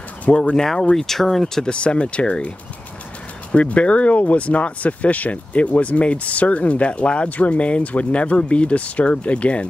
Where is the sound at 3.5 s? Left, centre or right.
Left.